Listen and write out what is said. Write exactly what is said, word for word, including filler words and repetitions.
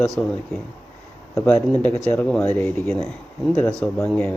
രസം നോക്കി, പരുന്തിന്റെയൊക്കെ ചിറക് മാതിരിയായിരിക്കുന്നത്. എന്ത് രസമാണ്, ഭംഗിയാണ്.